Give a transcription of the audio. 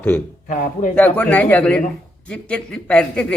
ถืก ถ้าผู้ใด แต่คนไหนอยากเล่น 17 18 จังซี